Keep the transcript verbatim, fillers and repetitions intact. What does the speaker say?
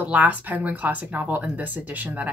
The last Penguin Classic novel in this edition that I